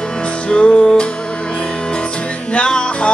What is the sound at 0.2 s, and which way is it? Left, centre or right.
Music, left.